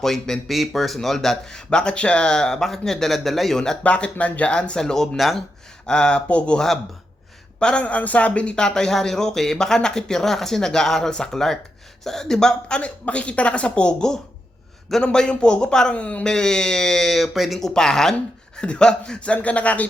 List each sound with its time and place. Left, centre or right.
0.0 s speech: centre
3.8 s speech: left
5.1 s speech: centre
5.8 s speech: centre
7.6 s speech: left; by 17.6 s centre
17.6 s speech: centre; by 19.9 s left